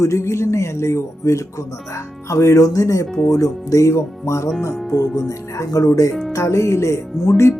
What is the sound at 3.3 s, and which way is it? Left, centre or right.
Speech, left.